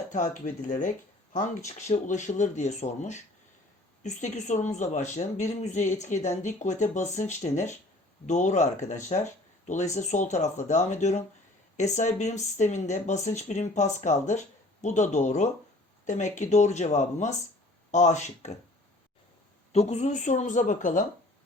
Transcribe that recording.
Takip edilerek hangi çıkışa ulaşılır diye sormuş. Üstteki sorumuzla başlayalım. Birim yüzeye etki eden dik kuvvete basınç denir. Doğru arkadaşlar. Dolayısıyla sol tarafla devam ediyorum. SI birim sisteminde basınç birimi Pascal'dır. Bu da doğru. Demek ki doğru cevabımız A şıkkı. Dokuzuncu sorumuza bakalım.